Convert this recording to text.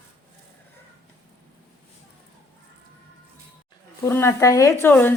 पूर्ण आता हे चोळून.